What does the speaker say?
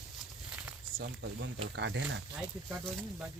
સંપલ બંપલ કાઢે ના. અહીંથી જ કાઢવો છે ને બાકી.